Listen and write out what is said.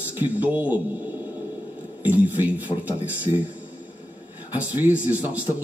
Que doam, Ele vem fortalecer. Às vezes nós estamos